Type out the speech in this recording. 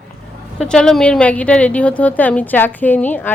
তো চলো মেয়ের ম্যাগিটা রেডি হতে হতে আমি চা খেয়ে নিই। আর